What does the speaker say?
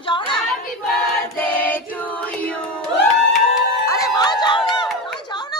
Happy birthday to you. अरे वहाँ जाओ ना, वहाँ जाओ ना।